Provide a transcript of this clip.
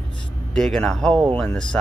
Digging a hole in the side.